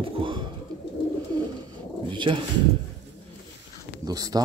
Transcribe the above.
Widzicie?